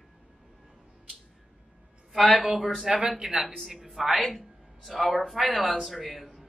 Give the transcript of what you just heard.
5 over 7 cannot be simplified, so our final answer is